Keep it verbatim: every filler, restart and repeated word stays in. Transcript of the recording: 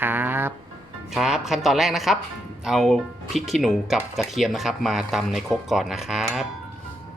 ครับ ครับขั้นตอนแรกนะครับ เอาพริกขี้หนูกับกระเทียมนะครับ มาตำในครกก่อนนะครับ